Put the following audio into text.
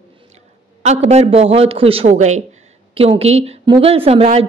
अकबर बहुत खुश हो गए, क्योंकि मुगल साम्राज्य।